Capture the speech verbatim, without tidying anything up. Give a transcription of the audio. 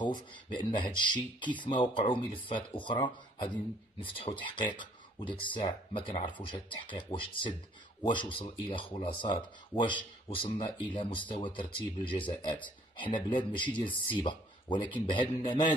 خوف بان هذا الشيء كيف ما وقعوا ملفات أخرى غادي نفتحوا تحقيق، وداك الساعة ما كنعرفوش هذا التحقيق واش تسد، واش وصل إلى خلاصات، واش وصلنا إلى مستوى ترتيب الجزاءات. حنا بلاد ماشي ديال السيبه، ولكن بهذا النماذج.